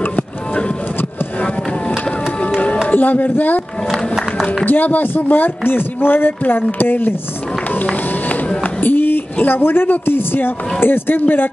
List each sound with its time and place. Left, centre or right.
2.9 s speech: left
3.9 s music: centre
4.6 s speech: left
8.8 s speech: left